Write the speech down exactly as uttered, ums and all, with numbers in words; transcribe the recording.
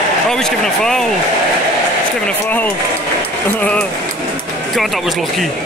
Oh, he's giving a foul. He's giving a foul. God, that was lucky.